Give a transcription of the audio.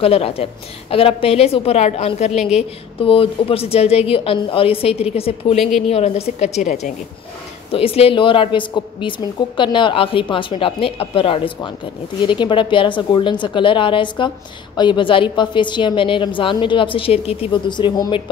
Colour आ जाए। अगर आप पहले से ऊपर आर्ट ऑन कर लेंगे तो वो ऊपर से जल जाएगी और ये सही तरीके से फूलेंगे नहीं और अंदर से कच्चे रह जाएंगे। तो इसलिए लोअर आर्ट पे इसको 20 मिनट कुक करना है और आखिरी 5 मिनट आपने अपर आर्ट इसको ऑन करनी है। तो ये देखें बड़ा प्यारा सा गोल्डन सा कलर आ रहा है इसका। और ये बाज़ारी पफ पेस्ट्रियाँ मैंने रमज़ान में जो आपसे शेयर की थी वो दूसरे होममेड।